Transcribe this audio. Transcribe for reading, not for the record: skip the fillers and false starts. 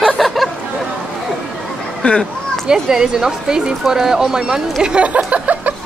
Yes, there is enough space here for all my money.